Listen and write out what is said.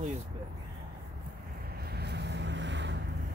As big.